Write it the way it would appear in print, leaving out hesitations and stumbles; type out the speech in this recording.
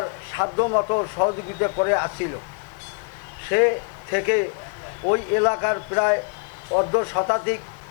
সাধ্যমতো সহযোগিতা করে আসছিল। সে থেকে ওই এলাকার প্রায় অর্ধ শতাধিক।